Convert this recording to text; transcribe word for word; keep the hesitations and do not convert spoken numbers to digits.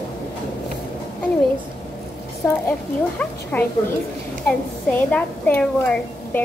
Anyways, so if you have tried these and say that they were very